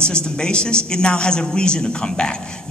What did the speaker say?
Consistent basis, it now has a reason to come back.